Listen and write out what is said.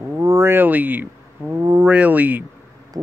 Really, really,